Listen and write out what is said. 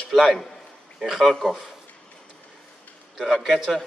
Plein in Kharkov. De raketten.